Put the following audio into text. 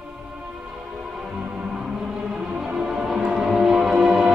(no speech)